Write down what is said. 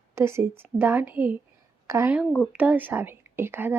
तसेच दान हे कायम गुप्त असावे. एखादा.